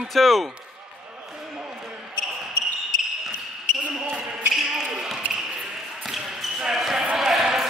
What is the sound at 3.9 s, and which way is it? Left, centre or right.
Basketball bounce, centre.